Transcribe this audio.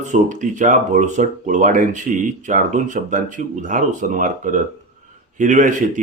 सोबतीच्या भोळसट कुळवाड्यांशी चार दोन शब्दांची उधार उसनवार करत हिरव्या शेती.